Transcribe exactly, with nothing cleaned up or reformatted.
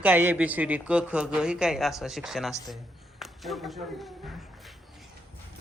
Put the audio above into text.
काय A B C D क ख ग हे काय असं शिक्षण असतंय.